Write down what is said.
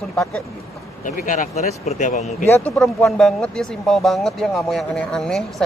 Dipakai gitu. Tapi karakternya seperti apa mungkin? Dia tuh perempuan banget, dia simpel banget, dia nggak mau yang aneh-aneh.